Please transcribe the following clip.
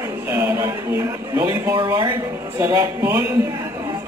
Sa rug pull. Looking forward sa rug pull.